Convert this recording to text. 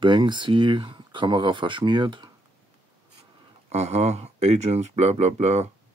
Banksy, Kamera verschmiert. Aha, Agents, bla bla bla.